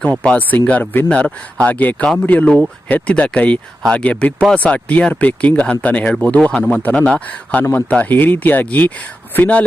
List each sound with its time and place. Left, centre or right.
0.0 s speech: centre